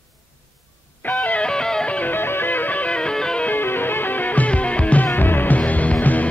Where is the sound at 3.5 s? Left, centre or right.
Left.